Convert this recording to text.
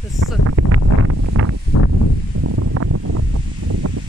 สุดๆ